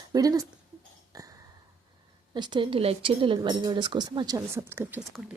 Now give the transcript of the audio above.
వీడియోని నచ్చితే లైక్ చేయండి. ఇలాంటి మరిన్ని వీడియోస్ కోసం మా ఛానల్ సబ్స్క్రైబ్ చేసుకోండి.